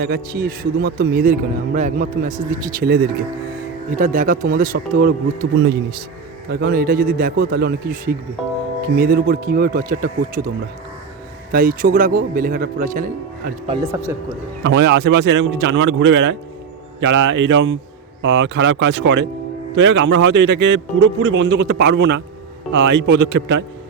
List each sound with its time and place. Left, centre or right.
0.0 s speech: right
11.5 s speech: right
13.7 s speech: centre
14.6 s a man's voice: right